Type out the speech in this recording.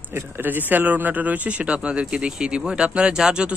এটা যে স্যালোয়ার ওড়নাটা রয়েছে সেটা আপনাদেরকে দেখিয়ে দিব। এটা আপনারা যার যত